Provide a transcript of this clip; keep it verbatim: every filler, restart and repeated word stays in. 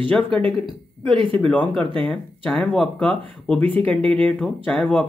Reserve category से belong करते हैं, चाहे वो आपका O B C candidate हो, चाहे वो।